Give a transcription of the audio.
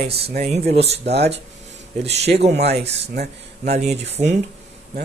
Né, em velocidade, eles chegam mais, né, na linha de fundo, né?